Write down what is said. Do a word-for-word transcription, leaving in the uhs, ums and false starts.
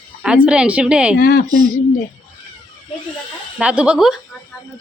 आज friendship day आहे. हा, फ्रेंडशिप डे. दादू, बघू.